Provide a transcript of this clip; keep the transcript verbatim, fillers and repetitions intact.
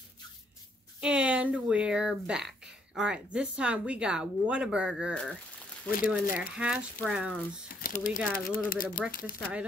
And we're back. All right, this time we got Whataburger. We're doing their hash browns. So we got a little bit of breakfast item.